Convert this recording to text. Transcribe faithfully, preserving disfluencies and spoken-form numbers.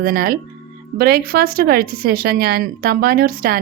അതിനാൽ ബ്രേക്ക്ഫാസ്റ്റ് കഴിച്ച ശേഷം ഞാൻ തമ്പാനൂർ സ്റ്റാൻഡ്.